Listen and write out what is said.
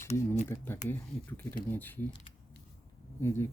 Mini প্যাকটাকে একটু কেটে নিয়েছি। এই যে।